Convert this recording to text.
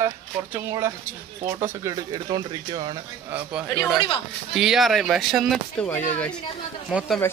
കുറച്ചും കൂടെ ഫോട്ടോസൊക്കെ എടുത്തോണ്ടിരിക്കുവാണ്. അപ്പോൾ ഇവിടെ തീരാറായി, വിശന്നിട്ട് വയ്യ ഗൈസ്, മൊത്തം.